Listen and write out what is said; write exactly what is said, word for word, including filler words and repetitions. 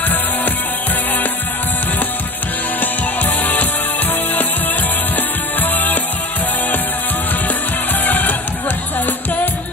หัวใจเต้น